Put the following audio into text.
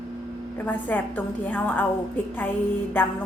แต่ว่าแซ่บตรงที่เราเอาพริกไทยดำลง